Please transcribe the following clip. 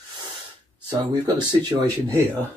So we've got a situation here.